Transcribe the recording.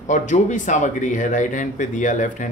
और जो भी सामग्री है, राइट हैंड पे दिया, लेफ्ट हैंड।